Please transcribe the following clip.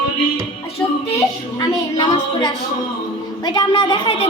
সত্যি আমি নামাজ পড়ে আসছি, ওইটা আমরা দেখাইতে।